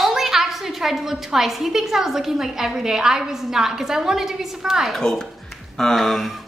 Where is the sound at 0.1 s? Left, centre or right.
Centre.